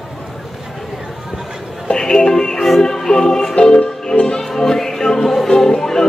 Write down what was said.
Hindi alam ko.